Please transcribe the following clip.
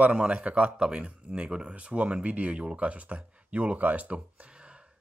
Varmaan ehkä kattavin niin kuin Suomen videojulkaisusta julkaistu.